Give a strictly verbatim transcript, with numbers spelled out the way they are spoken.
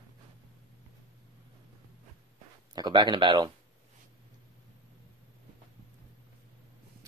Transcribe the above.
Now go back into battle.